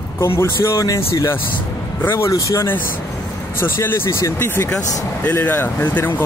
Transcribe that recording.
Convulsiones y las revoluciones sociales y científicas. Él tenía un